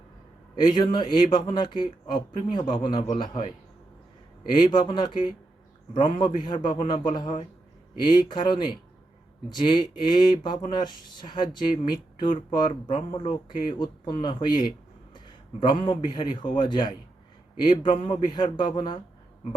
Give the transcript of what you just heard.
এই জন্য এই ভাবনাকে অপ্রেমীয় ভাবনা বলা হয়। এই ভাবনাকে ব্রহ্মবিহার ভাবনা বলা হয় এই কারণে যে এই ভাবনার সাহায্যে মৃত্যুর পর ব্রহ্মলোকে উৎপন্ন হয়ে ব্রহ্মবিহারী হওয়া যায়। এই ব্রহ্মবিহার ভাবনা।